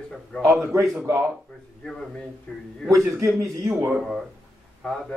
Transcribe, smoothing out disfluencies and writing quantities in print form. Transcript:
Of the grace of God, which is given me to you, which is given me to you, how